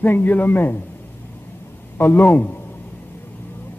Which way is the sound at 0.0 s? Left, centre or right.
Left.